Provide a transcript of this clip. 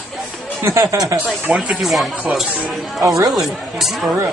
151, close. Oh, really? For real?